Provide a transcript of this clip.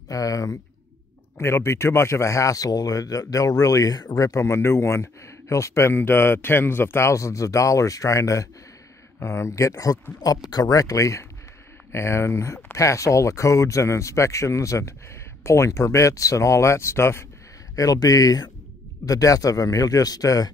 It'll be too much of a hassle. They'll really rip him a new one. He'll spend tens of thousands of dollars trying to get hooked up correctly and pass all the codes and inspections and pulling permits and all that stuff. It'll be the death of him. He'll just